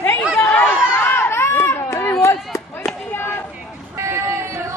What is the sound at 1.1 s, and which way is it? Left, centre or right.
Run, left.